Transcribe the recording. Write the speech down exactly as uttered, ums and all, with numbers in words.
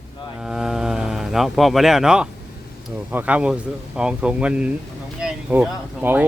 อ่าเนาะพร้อมมาแล้วเนาะ โอ้พอครับอองถงมัน โอ้โอ้